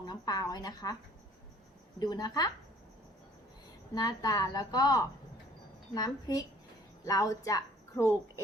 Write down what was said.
น้ำปลาไว้นะคะ ดูนะคะ หน้าตาแล้วก็ น้ำพริก เราจะโขลก